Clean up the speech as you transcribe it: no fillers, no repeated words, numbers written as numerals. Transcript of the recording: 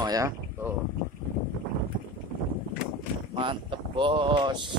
Ya, tuh. Mantep bos.